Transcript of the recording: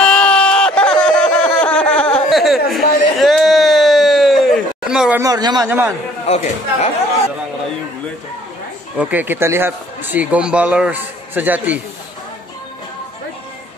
Yeay. One more, one more, nyaman, nyaman. Oke. Oke, kita lihat si gombalers sejati.